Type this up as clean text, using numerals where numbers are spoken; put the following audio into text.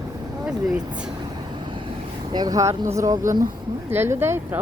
Ось дивіться, як гарно зроблено. Ну, для людей, правда.